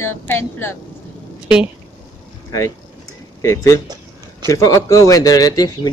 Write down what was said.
The pan film. Hi. Okay, fillform occur when the relative humidity.